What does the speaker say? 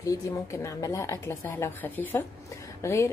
دي ممكن نعملها أكلة سهلة وخفيفة، غير.